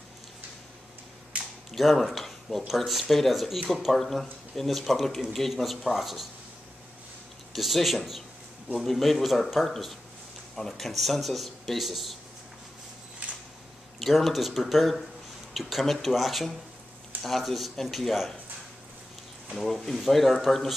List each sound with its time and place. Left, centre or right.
1.7 s speech: centre
7.5 s speech: centre
13.2 s a sound: right
13.9 s speech: centre
19.5 s speech: centre